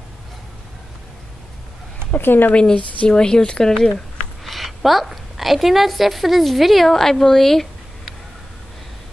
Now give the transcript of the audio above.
Okay, nobody needs to see what he was gonna do. Well, I think that's it for this video, I believe.